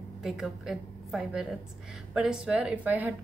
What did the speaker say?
Wake up in 5 minutes. But I swear if I had